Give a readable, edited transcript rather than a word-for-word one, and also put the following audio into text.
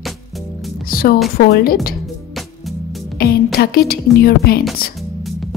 So fold it and tuck it in your pants.